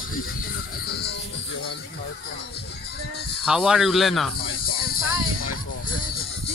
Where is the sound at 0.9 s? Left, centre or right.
Left.